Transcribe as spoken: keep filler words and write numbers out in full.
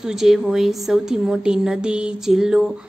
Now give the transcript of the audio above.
જે હોય, સૌથી મોટી નદી, જિલ્લો.